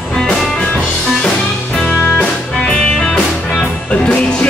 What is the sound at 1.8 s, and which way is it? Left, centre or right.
Music, centre.